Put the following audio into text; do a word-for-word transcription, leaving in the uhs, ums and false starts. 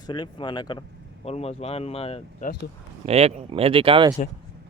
લિફ્ટમાં, નકર ઓલમોસ્ટ વાહનમાં જશું. ને એક મેજિક આવે છે.